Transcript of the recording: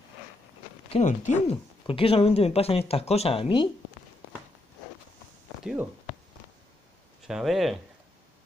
Que no entiendo. ¿Por qué solamente me pasan estas cosas a mí? Tío. O sea, a ver.